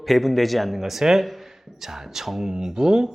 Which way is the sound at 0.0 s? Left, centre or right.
Centre.